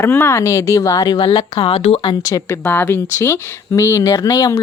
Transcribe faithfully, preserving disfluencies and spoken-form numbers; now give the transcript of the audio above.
కర్మ అనేది వారి వల్ల కాదు అని చెప్పి భావించి మీ నిర్ణయం.